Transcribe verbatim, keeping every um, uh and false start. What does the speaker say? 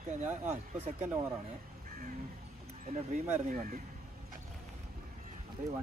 ഞാൻ ആ ഇപ്പോൾ സെക്കൻഡ് ഓണറാണ് ഞാൻ. ഉം, എന്റെ ഡ്രീമായിരുന്നു ഈ വണ്ടി. അപ്പോൾ ഈ വണ്ടി.